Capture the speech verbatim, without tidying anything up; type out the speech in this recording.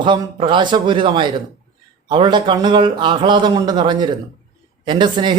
മുഖം പ്രകാശപൂരിതമായിരുന്നു. അവളുടെ കണ്ണുകൾ ആഹ്ലാദം കൊണ്ട് നിറഞ്ഞിരുന്നു. എന്റെ സ്നേഹി.